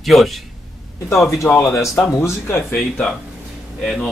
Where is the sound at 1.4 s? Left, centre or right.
Left.